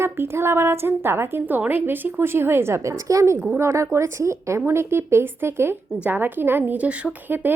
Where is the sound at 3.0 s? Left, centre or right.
Right; by 7.3 s centre.